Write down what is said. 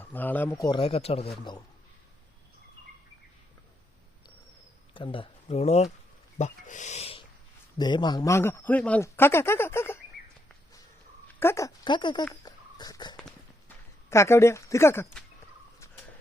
നാളെ ആകുമ്പോൾ കുറേ കച്ചവടക്കാരുണ്ടാവും. കണ്ട ബ്രൂണോ, ബാ. ദേ മാങ്ങ, മാങ്ങ, അമ്മേ മാങ്ങ. കാക്ക കാക്ക കാക്ക കാക്ക കാക്ക കാക്ക കാക്ക കാക്ക എവിടെയാ? ഇത് കാക്ക.